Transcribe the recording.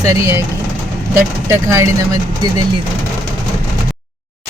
ಸರಿಯಾಗಿ ದಟ್ಟ ಕಾಡಿನ ಮಧ್ಯದಲ್ಲಿದೆ.